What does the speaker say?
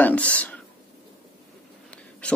So